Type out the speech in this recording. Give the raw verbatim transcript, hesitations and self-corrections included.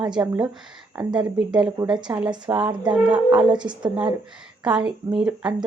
సమాజంలో అందరి బిడ్డలు కూడా చాలా స్వార్థంగా ఆలోచిస్తున్నారు. కానీ మీరు అందు.